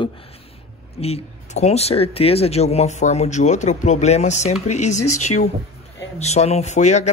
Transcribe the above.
E com certeza, de alguma forma ou de outra, o problema sempre existiu. Só não foi